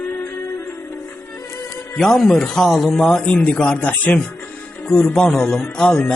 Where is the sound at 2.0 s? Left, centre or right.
Centre.